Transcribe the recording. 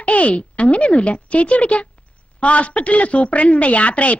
ഏയ്, അങ്ങനെയൊന്നുമില്ല. ചേച്ചി വിളിക്കാം. ഹോസ്പിറ്റലിലെ സൂപ്രണ്ടിന്റെ യാത്രയെ.